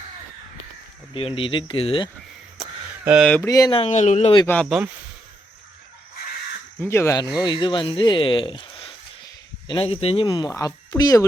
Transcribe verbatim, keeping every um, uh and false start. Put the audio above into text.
அப்படி ஒன்று இருக்குது. இப்படியே நாங்கள் உள்ளே போய் பார்ப்போம். இங்கே பாருங்க, இது வந்து எனக்கு தெரிஞ்சு அப்படியே.